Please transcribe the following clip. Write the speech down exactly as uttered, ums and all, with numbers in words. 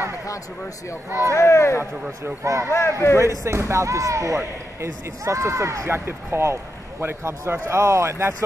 On the controversial call. Controversial call. The greatest thing about this sport is it's such a subjective call when it comes to us. Oh, and that's